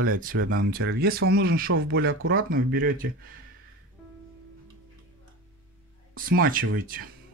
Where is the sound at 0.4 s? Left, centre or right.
Right.